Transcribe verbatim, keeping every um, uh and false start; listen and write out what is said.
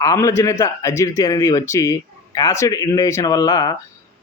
ఆమ్లజనిత అజీర్తి అనేది వచ్చి యాసిడ్ ఇండైజెషన్ వల్ల.